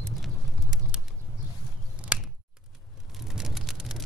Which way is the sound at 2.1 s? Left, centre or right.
Centre.